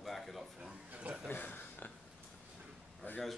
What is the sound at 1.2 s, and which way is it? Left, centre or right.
Speech, left.